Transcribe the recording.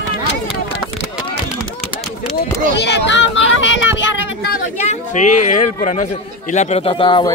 Y de todos modos él había reventado ya. Sí, él por andarse. Y la pelota estaba buena.